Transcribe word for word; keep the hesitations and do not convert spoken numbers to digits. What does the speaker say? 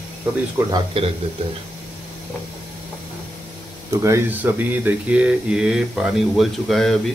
तो अभी इसको ढक के रख देते हैं। तो गाइस अभी देखिए ये पानी उबल चुका है अभी।